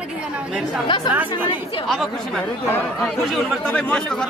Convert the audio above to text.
अब खुसी मान्नु, खुसी हुनुपर्छ। तपाईँ मनले।